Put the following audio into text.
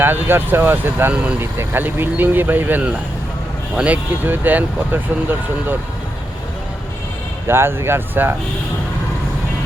গাছ গাছাও আছে ধানমন্ডিতে, খালি বিল্ডিংই পাইবেন না, অনেক কিছু। দেন কত সুন্দর সুন্দর গাছ গাছা।